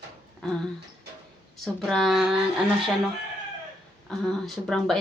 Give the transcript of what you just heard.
Sobrang ano siya, no? Sobrang bait.